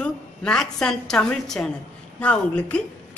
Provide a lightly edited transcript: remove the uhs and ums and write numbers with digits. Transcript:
Maths and Tamil channel. நான் உங்களுக்கு